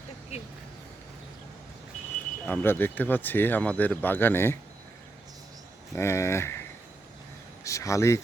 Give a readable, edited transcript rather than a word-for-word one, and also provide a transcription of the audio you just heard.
আমরা দেখতে পাচ্ছি আমাদের বাগানে শালিক।